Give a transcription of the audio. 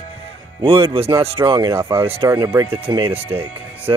Wood was not strong enough. I was starting to break the tomato stake. So